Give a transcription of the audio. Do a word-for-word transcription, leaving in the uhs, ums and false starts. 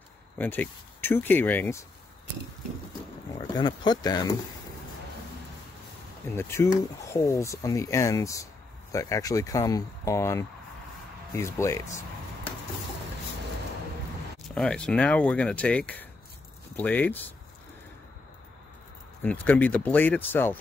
We're gonna take two key rings and we're gonna put them in the two holes on the ends that actually come on these blades. All right, so now we're gonna take the blades, and it's gonna be the blade itself.